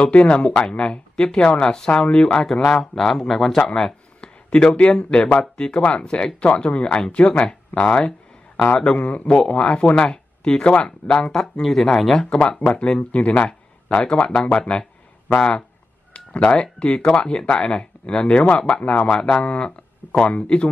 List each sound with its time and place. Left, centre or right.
0.0 s speech: left
2.4 s speech: centre
4.2 s speech: left
9.1 s speech: left
9.4 s speech: left
11.6 s speech: centre
12.3 s speech: left
16.8 s speech: left